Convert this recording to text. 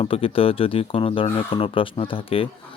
সম্পর্কিত যদি কোনো ধরনের কোনো প্রশ্ন থাকে।